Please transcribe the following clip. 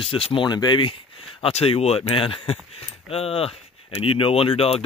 This morning, baby. I'll tell you what, man. And you know Undrdog